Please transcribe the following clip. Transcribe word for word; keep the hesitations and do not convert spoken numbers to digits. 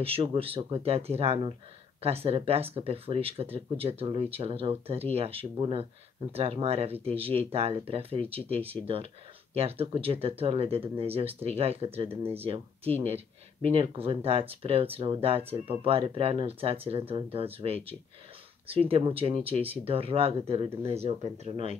Belșuguri socotea tiranul, ca să răpească pe furiș către cugetul lui cel rău tăria și bună întrarmarea vitejiei tale, prea fericite Isidor, iar tu, cugetătorule de Dumnezeu, strigai către Dumnezeu. Tineri, bine-l cuvântați, preoți, lăudați-l, popoare prea înălțați-l într-un toți vecii. Sfinte Mucenice Isidor, roagă-te lui Dumnezeu pentru noi.